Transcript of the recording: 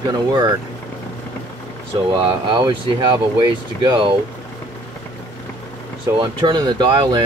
Gonna work. So I obviously have a ways to go. So I'm turning the dial in.